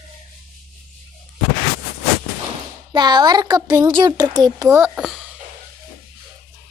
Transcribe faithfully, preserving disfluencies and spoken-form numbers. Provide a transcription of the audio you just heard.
இந்த அவரைக்காய் பிஞ்சு விட்ருக்கு இப்போது.